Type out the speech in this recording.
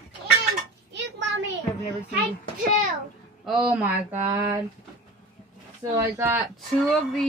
And you, Mommy. I've never seen these. Two. Oh my god. So I got two of these.